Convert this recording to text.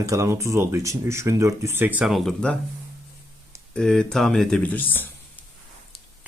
Kalan 30 olduğu için 3480 olduğunu da tahmin edebiliriz.